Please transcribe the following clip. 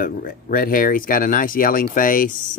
Red hair. He's got a nice yelling face.